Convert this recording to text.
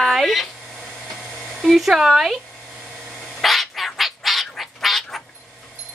Are you shy?